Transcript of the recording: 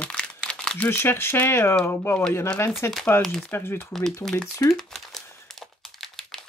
Je cherchais, bon, il y en a 27 pages, j'espère que je vais tomber dessus.